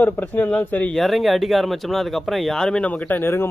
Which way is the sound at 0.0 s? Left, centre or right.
Left.